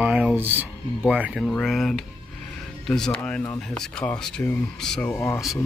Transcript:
Miles black and red design on his costume, so awesome.